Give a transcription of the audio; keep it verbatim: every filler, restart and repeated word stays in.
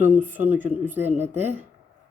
Sonucun üzerine de.